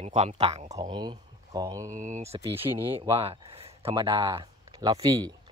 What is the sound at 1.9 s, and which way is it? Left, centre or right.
Speech, right.